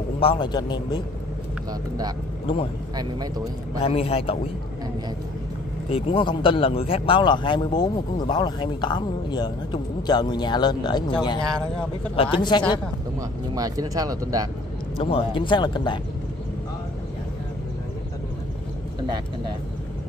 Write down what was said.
Cũng báo lại cho anh em biết. Là tên Đạt. Đúng rồi. Hai mươi mấy tuổi? 22 tuổi. 22 tuổi. Thì cũng có thông tin là người khác báo là 24, có người báo là 28 nữa. Giờ nói chung cũng chờ người nhà lên để người nhà biết kết quả là chính xác nhất. Đúng rồi, nhưng mà chính xác là tên Đạt. Đúng rồi, chính xác là kênh Đạt. Tên Đạt, tên Đạt.